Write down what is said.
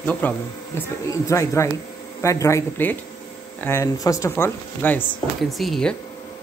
No problem. Just dry, pat dry the plate. And first of all, guys, you can see here.